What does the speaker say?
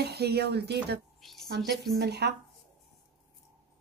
صحية ولذيذه. غنضيف الملحة.